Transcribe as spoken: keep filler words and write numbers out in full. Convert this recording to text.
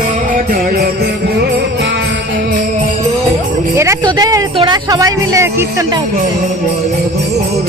এরা তোদের, তোরা সবাই মিলে কীর্তনটা হচ্ছে।